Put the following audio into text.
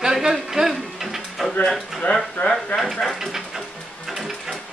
Got it, got it, got it. Okay, grab, grab, grab, grab.